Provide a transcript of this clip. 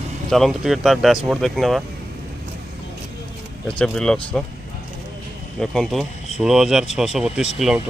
ଚାଲନ୍ତୁ ଟିକେ ତାର ଡ୍ୟାସବୋର୍ଡ଼ ଦେଖିନେବା। HF ଡିଲକ୍ସର ଦେଖନ୍ତୁ, 16,632 କିଲୋମିଟର।